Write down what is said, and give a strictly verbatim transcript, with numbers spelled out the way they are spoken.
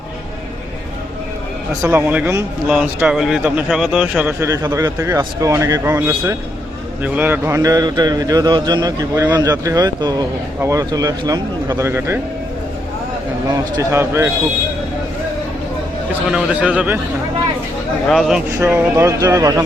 আসসালামু আলাইকুম, launch travel ভিডিওতে আপনার স্বাগত। সরাসরি সদরঘাট থেকে। আজকেও অনেকে কমেন্ট করছে যে হুলারহাট ভান্ডার রুটের ভিডিও দেওয়ার জন্য কি পরিমাণ যাত্রী হয়, তো আবারও চলে আসলাম সদরঘাটে। লঞ্চটি ছাড়বে খুব কিছুক্ষণের মধ্যে সেরে যাবে। রাজহংস দশ যাবে, ভাসান।